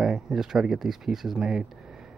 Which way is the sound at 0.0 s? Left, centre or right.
Centre.